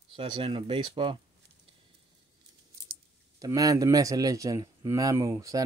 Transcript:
So that's the end of baseball. The man, the myth, the legend, Mamu.